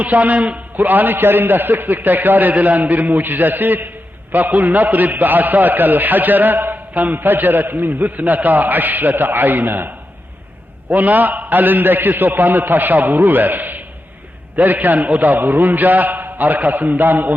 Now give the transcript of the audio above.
Musa'nın Kur'an-ı Kerim'de sık sık tekrar edilen bir mucizesi, فَقُلْ نَضْرِبْ بِعَصَاكَ الْحَجَرَ فَانْفَجَرَتْ مِنْهُ اثْنَتَا عَشْرَةَ عَيْنًا. Ona elindeki sopanı taşa vuruver derken o da vurunca arkasından.